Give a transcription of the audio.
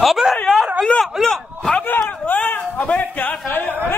अबे यार, अल्लाह अल्लाह, अबे अबे क्या?